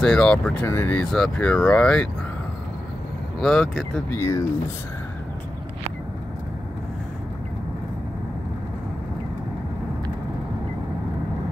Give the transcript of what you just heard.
Estate opportunities up here, right? Look at the views.